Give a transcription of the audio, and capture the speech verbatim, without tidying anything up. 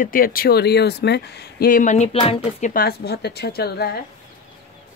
इतनी अच्छी हो रही है उसमें। ये मनी प्लांट इसके पास बहुत अच्छा चल रहा है।